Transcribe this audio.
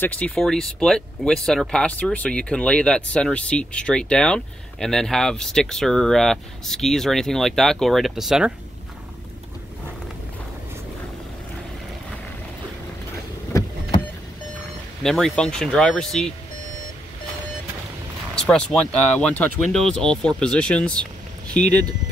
60-40 split with center pass-through, so you can lay that center seat straight down and then have sticks or skis or anything like that go right up the center. Memory function driver seat. Express one-touch windows, all four positions. Heated.